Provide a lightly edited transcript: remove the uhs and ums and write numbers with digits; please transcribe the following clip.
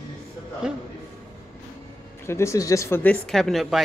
So this is just for this cabinet by